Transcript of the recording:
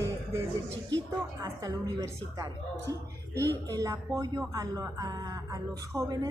Desde el chiquito hasta el universitario, ¿sí? Y el apoyo a los jóvenes.